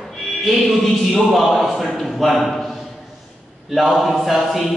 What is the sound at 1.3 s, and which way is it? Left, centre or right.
A man's voice, centre.